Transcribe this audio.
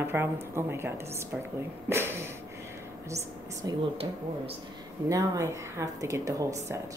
No problem. Oh my god, this is sparkly. It's like a little dark horse. Now I have to get the whole set.